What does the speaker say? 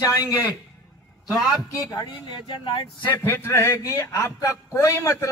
जाएंगे तो आपकी घड़ी लेजर लाइट से फिट रहेगी, आपका कोई मतलब।